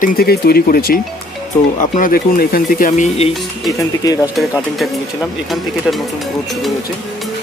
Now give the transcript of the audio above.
থেকেই তৈরি করেছি। তো আপনারা দেখুন, এখান থেকে আমি এখান থেকে গাছটাকে কাটিংটা নিয়েছিলাম, এখান থেকে এটা নতুন গ্রোথ শুরু হয়েছে।